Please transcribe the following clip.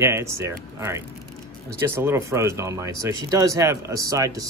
Yeah, it's there. All right. It was just a little frozen on mine. So she does have a side to